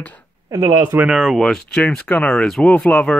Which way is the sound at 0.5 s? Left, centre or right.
Right.